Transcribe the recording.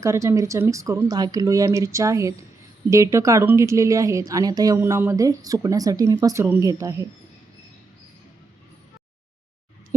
प्रकारच्या मिरच्या मिक्स करून 10 किलो या मिरच्या आहेत. देठं काढून घेतलेली आहेत आणि आता या उन्हामध्ये सुकण्यासाठी मी पसरून घेत आहे.